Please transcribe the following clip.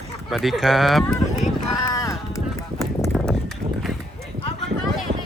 สวัสดีครับ สวัสดีค่ะ